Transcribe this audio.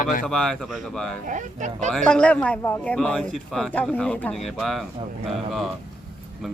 สบายสบายสบายสบายขอให้ ต้องเริ่มใหม่บอกแกใหม่ ลอยชิดฟ้า จำ ถามว่าเป็นยังไงบ้างก็